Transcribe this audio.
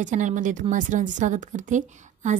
चॅनलमध्ये तुम्हा सर्वांचं स्वागत करते. आज.